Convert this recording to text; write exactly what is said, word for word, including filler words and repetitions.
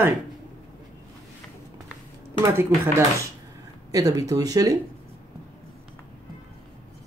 מעתיק מחדש את הביטוי שלי.